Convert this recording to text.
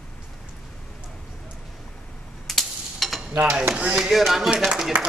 Nice. Pretty good. I might have to get.